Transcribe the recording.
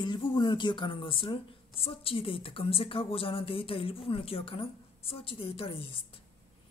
일부분을 기억하는 것을 search data, 검색하고자 하는 데이터 일부분을 기억하는 search data register.